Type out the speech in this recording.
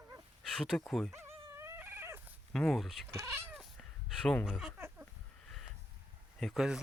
Що таке? Мурочка. Що моя? Якась.